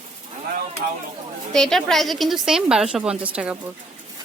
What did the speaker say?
তো এটার প্রাইসও কিন্তু সেম 1250 টাকা পড়বে।